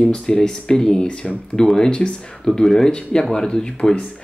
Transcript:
Ter a experiência do antes, do durante e agora do depois.